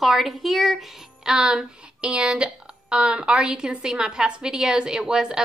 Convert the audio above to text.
Card here, or you can see my past videos. It was